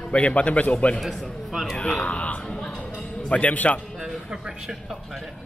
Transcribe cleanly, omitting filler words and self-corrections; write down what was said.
But you can button press to open. That's the fun of it. But damn sharp. Like the compression top like that.